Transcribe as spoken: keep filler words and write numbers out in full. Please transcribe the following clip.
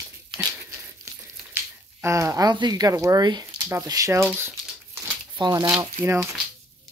Uh, I don't think you gotta worry about the shells falling out, you know.